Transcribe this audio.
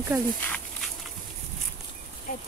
Kawg li.